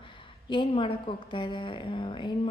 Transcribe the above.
ಏನು ಮಾಡೋಕ್ಕೆ ಹೋಗ್ತಾ ಇದೆ, ಏನು.